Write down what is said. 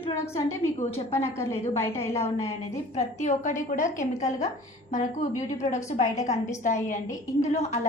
Products అంటే మీకు చెప్పనక్కర్లేదు బయట ఎలా ఉన్నాయనేది. ప్రతి ఒక్కటి కూడా కెమికల్గా మనకు బ్యూటీ ప్రొడక్ట్స్ బయట కనిపిస్తాయి అండి. ఇందులో అలా.